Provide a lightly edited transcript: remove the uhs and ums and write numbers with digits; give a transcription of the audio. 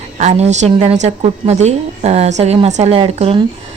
आणि शेंगदाण्याच्या कूटमध्ये सगळे मसाले ॲड करून.